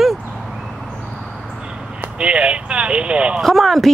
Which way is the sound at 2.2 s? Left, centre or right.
Right.